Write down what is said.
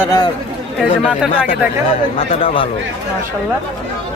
এই যে মাথাটা আগে দেখেন। হ্যাঁ, মাথাটাও ভালো। মাশাআল্লাহ।